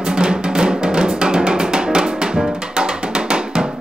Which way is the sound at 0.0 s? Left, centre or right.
Right.